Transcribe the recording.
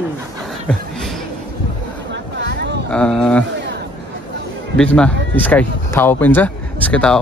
बिचमा sky tower पनि छ, स्काई टावर।